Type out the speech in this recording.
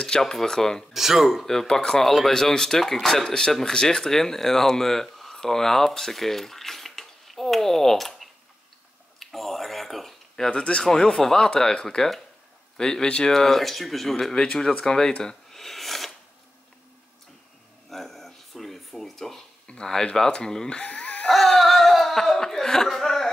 Chappen we gewoon. Zo. We pakken gewoon allebei zo'n stuk. Ik zet mijn gezicht erin en dan gewoon hapsakee. Oh. Oh, echt lekker. Ja, dat is gewoon heel veel water eigenlijk, hè? Weet je, Het is echt super zoet. Weet je hoe je dat kan weten? Nee, dat voel je toch? Nou, hij heeft watermeloen. Ah, oké.